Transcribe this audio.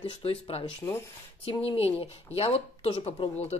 ли что исправишь. Но, тем не менее, я вот тоже попробовала.